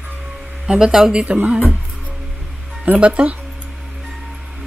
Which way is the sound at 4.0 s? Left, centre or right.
Centre.